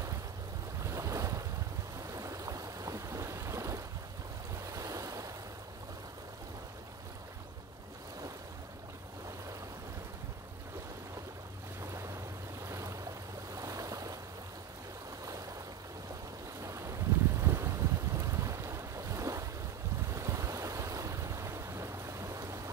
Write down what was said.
(no speech)